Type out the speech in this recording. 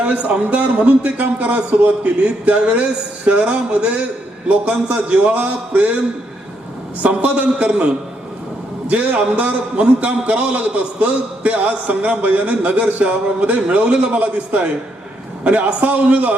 ज्यावेळेस आमदार म्हणून ते काम करायला सुरुवात केली, त्यावेळेस शहरामध्ये लोकांचा जिव्हाळा, प्रेम संपादन करणं जे आमदार म्हणून काम करावं लागत असतं, ते आज संग्राम भैयाने नगर शहरामध्ये मिळवलेलं मला दिसत आहे. आणि असा उमेदवार.